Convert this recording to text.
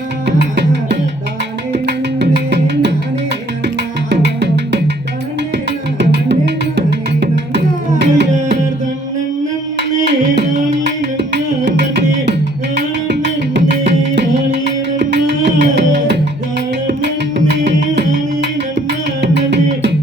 தானே நன்னே நானே நன்னா தானே நானே நானே நன்னா. தன்னே நானே நன்னா தன்னே நானே நன்னே நானே நன்னா தானே நன்னே நானே நன்னா தன்னே.